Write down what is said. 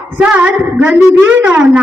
સત ગંદકીનો.